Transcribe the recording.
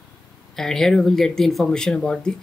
And here we will get the information about the